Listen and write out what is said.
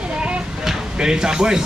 第10尾。